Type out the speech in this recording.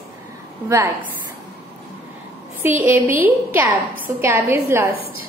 Wax. CAB, cab. So cab is last.